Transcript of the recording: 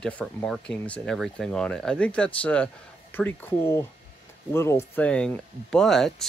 Different markings and everything on it. I think that's a pretty cool little thing, but